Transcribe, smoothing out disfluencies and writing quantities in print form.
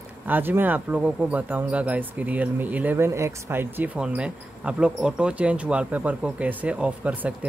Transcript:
आज मैं आप लोगों को बताऊंगा गाइस कि Realme 11X 5G phone में आप लोग auto change wallpaper को कैसे ऑफ कर सकते।